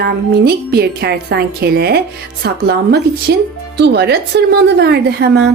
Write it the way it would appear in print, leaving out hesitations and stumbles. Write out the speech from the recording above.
Minik bir kertenkele saklanmak için duvara tırmanıverdi hemen.